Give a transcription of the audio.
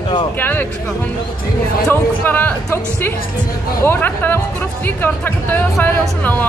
Geðveik sko, hún tók sitt og reddaði okkur oft líka, var að taka dauðafæri og svona og.